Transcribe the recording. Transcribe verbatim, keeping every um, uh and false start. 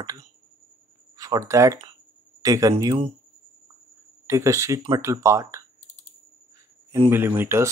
For that, take a new, take a sheet metal part in millimeters.